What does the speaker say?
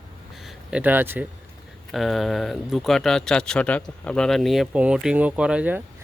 এটা আছে 2 কাঠা 4 ছটাক, আপনারা নিয়ে প্রমোটিংও করা যায়।